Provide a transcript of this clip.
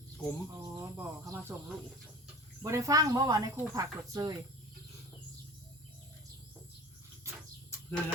กลม โอ้ บ่ เขามาส่งลูก บ่ได้ฟังบ่ว่าในครูผักสดเซย